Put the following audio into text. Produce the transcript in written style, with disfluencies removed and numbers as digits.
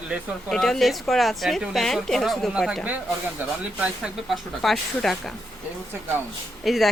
Less work করা। এটা less করা আছে, প্যান্ট, এ হচ্ছে দোপাট্টা। থাকবে organza, only price থাকবে 500 টাকা। 500 টাকা। এই হচ্ছে গাউন। এই যে।